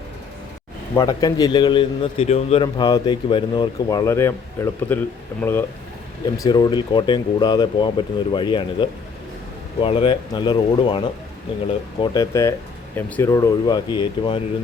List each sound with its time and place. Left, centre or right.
0.9 s a man's voice: centre